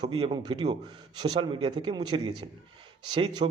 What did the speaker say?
ছবি এবং video social media থেকে মুছে দিয়েছেন। সেই ছবি।